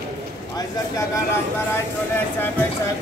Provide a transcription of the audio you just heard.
भाई साहब, क्या कहा? राजमा राइस, छोले, चाय।